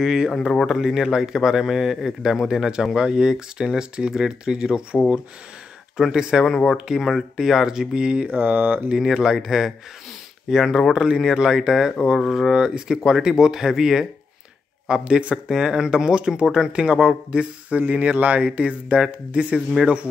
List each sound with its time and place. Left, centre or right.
0.0 s speech: centre
6.1 s speech: centre
8.3 s mantra: right
8.9 s speech: centre